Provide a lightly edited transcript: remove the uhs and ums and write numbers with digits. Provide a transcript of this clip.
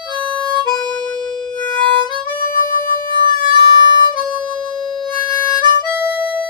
(no speech)